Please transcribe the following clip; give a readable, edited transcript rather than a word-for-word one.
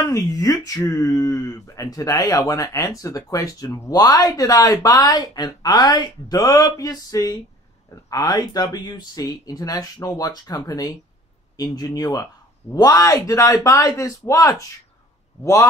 YouTube, and today I want to answer the question, why did I buy an IWC International Watch Company Ingenieur? Why did I buy this watch? Why?